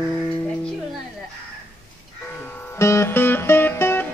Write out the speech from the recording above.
லட்சியம்லாம் இல்லை.